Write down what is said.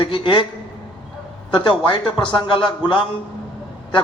की एक तर त्या वाईट प्रसंगाला गुलाम त्या.